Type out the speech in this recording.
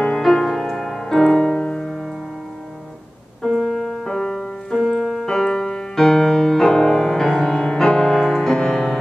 (no speech)